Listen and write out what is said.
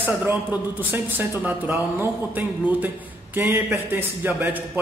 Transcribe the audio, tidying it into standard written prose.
Hexadrol é um produto 100% natural, não contém glúten. Quem é hipertenso e diabético pode